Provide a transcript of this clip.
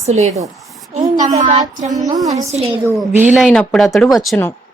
లేదు. ఎంత మాత్రమును మనసు లేదు. వీలైనప్పుడు అతడు వచ్చును.